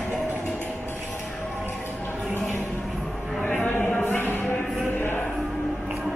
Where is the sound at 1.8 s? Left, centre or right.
Left.